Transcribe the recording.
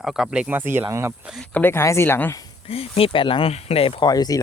เอากับเหล็กมาสี่หลังครับ กับเหล็กหายสี่หลัง มีแปดหลังได้พออยู่สี่หลัง